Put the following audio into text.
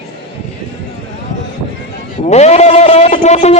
మూడవ రౌండ్ పూర్తి.